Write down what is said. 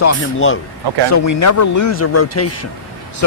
Saw him load. Okay. So we never lose a rotation. So